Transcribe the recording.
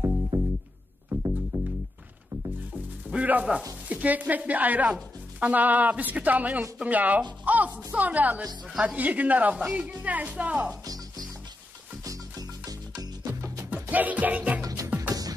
Buyur abla. İki ekmek bir ayran. Ana bisküvi almayı unuttum ya. Olsun, sonra alırsın. Hadi iyi günler abla. İyi günler, sağ ol. Gelin gelin gelin.